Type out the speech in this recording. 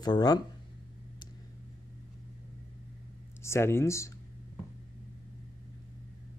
Up, Settings,